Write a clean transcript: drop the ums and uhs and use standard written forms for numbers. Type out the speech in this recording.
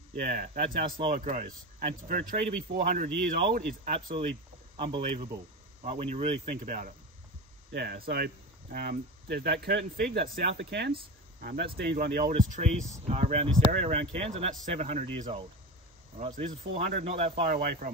Yeah, that's how slow it grows. And for a tree to be 400 years old is absolutely unbelievable, right, when you really think about it. Yeah, so there's that curtain fig, that's south of Cairns. That's deemed one of the oldest trees around this area, around Cairns, and that's 700 years old. All right, so this is 400, not that far away from